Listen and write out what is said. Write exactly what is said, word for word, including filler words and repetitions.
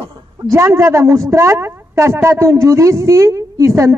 Ja ens ha demostrat que ha estat un judici i sentència.